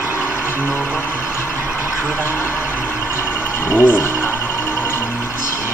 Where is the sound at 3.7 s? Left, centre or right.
Left.